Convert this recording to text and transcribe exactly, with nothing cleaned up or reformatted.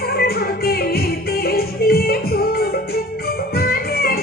হকে তেজ দিয়ে।